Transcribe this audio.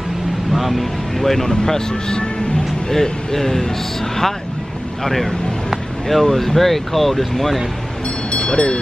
Mommy, I'm waiting on the pretzels. It is hot out here. It was very cold this morning, but it